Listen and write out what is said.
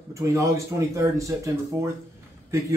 Between August 23rd and September 4th, pick you